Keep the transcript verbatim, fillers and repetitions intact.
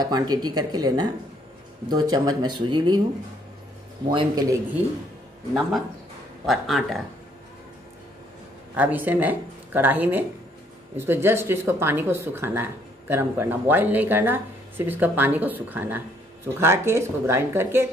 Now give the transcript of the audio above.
Quantity करके लेना है। दो चम्मच मैं सूजी ली हूँ, मोयम के लिए घी, नमक और आटा। अब इसे मैं कढ़ाई में इसको जस्ट इसको पानी को सुखाना है, गर्म करना, बॉईल नहीं करना, सिर्फ इसका पानी को सुखाना है। सुखा के इसको ग्राइंड करके।